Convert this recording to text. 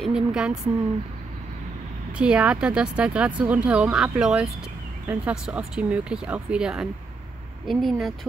In dem ganzen Theater, das da gerade so rundherum abläuft, einfach so oft wie möglich auch wieder in die Natur.